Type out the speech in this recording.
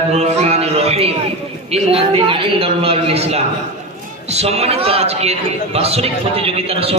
রহমানির রহিম। ইন্নাদ-দীনা ইনদাল্লাহিল ইসলাম। সম্মানিত আজকের বাৎসরিক প্রতিযোগিতার।